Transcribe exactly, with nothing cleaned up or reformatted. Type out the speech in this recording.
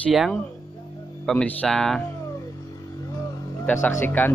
Siang pemirsa, kita saksikan.